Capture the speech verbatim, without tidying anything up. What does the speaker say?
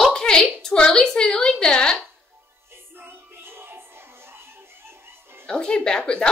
Okay, twirly said it like that. Okay, backward. That